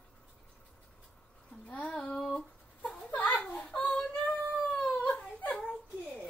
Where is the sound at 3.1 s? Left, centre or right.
Left.